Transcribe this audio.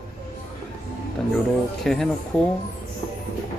일단 요렇게 해놓고.